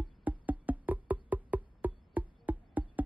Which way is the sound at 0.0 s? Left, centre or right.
Right.